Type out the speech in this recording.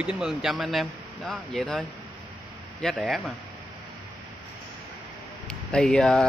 90% anh em. Đó, vậy thôi, giá rẻ mà. Thì.